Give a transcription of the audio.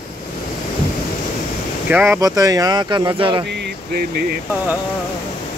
क्या बताएं यहाँ का नज़ारा।